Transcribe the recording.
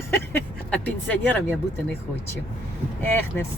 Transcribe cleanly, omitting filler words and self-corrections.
А пенсіонером я бути не хочу. Ех, не.